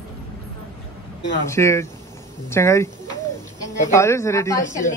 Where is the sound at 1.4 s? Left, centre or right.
Centre.